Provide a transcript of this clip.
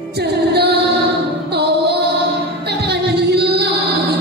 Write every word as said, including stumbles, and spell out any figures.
Canda, tawa takkan hilang.